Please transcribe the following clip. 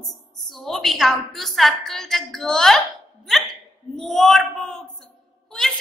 So we have to circle the girl with more books. Who is